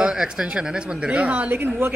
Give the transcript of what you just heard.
Extension है ना इस मंदिर का। हाँ, लेकिन हुआ।